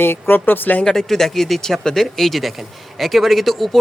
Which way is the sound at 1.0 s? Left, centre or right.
Centre.